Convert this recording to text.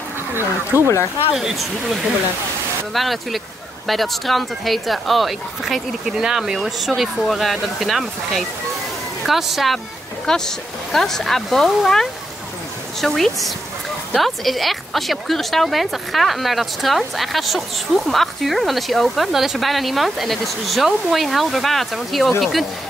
Ja, troebeler. Ja, iets troebeler. Troebeler. We waren natuurlijk bij dat strand, dat heette... Oh, ik vergeet iedere keer de namen, jongens. Sorry voor dat ik de namen vergeet. Cas Aboa? Zoiets. Dat is echt, als je op Curaçao bent, dan ga naar dat strand. En ga 's ochtends vroeg om 8 uur, dan is hij open. Dan is er bijna niemand. En het is zo mooi helder water. Want hier ook, je kunt